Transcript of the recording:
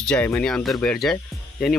जाए, यानी अंदर बैठ जाए, यानी।